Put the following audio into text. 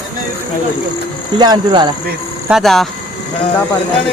ഇല്ല, കാണിച്ചു ടാറ്റാ. എന്താ?